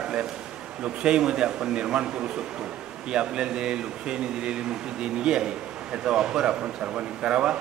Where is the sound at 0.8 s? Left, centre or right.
Centre.